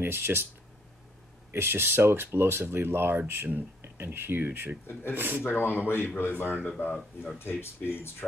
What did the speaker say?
It's just so explosively large and huge. And it seems like along the way you've really learned about, you know, tape speeds,